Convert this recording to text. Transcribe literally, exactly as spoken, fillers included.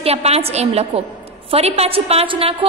ત્યાં પાંચ એમ લખો. ફરી પાછી પાંચ નાખો.